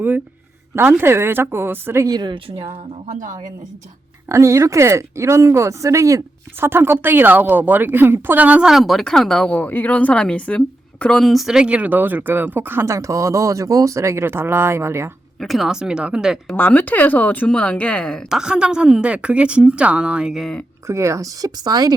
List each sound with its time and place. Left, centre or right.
0.8 s speech: right
2.0 s a woman's voice: right
4.3 s speech: right
6.6 s a woman's voice: right
8.6 s speech: centre
9.6 s speech: left
11.2 s a woman's voice: centre; by 12.8 s right
12.8 s speech: right
15.4 s a woman's voice: centre
16.6 s speech: left; by 18.3 s centre
18.3 s a woman's voice: centre
20.3 s speech: centre
20.8 s speech: right